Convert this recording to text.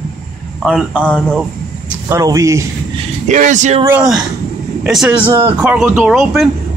On OV. Here is your, it says cargo door open.